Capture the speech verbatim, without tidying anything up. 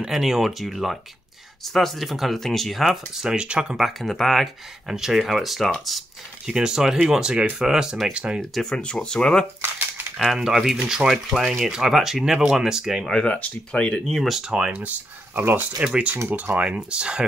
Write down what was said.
In any order you like. So that's the different kinds of things you have. So let me just chuck them back in the bag and show you how it starts. So you can decide who wants to go first. It makes no difference whatsoever. And I've even tried playing it. I've actually never won this game. I've actually played it numerous times. I've lost every single time. So